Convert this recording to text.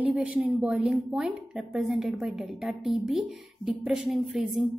Elevation in boiling point represented by delta TB, depression in freezing.